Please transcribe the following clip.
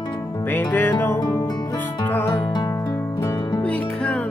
Painted on the star. We can.